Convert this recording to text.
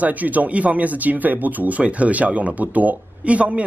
在剧中，一方面是经费不足，所以特效用的不多；一方面。